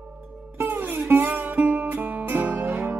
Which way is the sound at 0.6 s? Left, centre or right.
Right.